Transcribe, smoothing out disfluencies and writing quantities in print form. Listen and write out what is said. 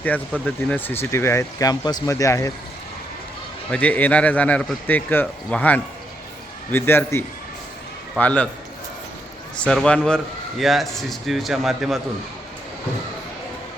त्याच पद्धतीनं CCTV आहेत, कॅम्पसमध्ये आहेत. म्हणजे येणाऱ्या जाणाऱ्या प्रत्येक वाहन, विद्यार्थी, पालक सर्वांवर या CCTVच्या माध्यमातून.